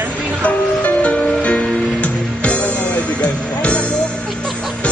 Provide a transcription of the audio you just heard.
Mga kaibigan.